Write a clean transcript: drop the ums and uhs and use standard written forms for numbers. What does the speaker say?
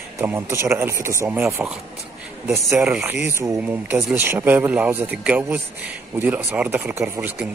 18900 فقط. ده السعر رخيص وممتاز للشباب اللي عاوزة تتجوز، ودي الأسعار داخل كارفور اسكندرية.